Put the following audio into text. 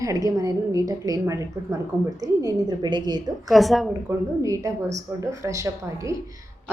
ಅಡುಗೆ ಮನೆಯಲ್ಲೂ ನೀಟಾಗಿ ಕ್ಲೀನ್ ಮಾಡಿಟ್ಬಿಟ್ಟು ಮಲ್ಕೊಂಡ್ಬಿಡ್ತೀನಿ. ಇನ್ನೇನಿದ್ರು ಬೆಳಗ್ಗೆ ಎದ್ದು ಕಸ ಹೊಡ್ಕೊಂಡು ನೀಟಾಗಿ ಒರೆಸ್ಕೊಂಡು ಫ್ರೆಶ್ ಅಪ್ ಆಗಿ.